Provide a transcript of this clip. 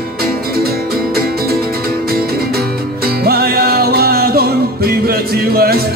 Моя ладонь превратилась.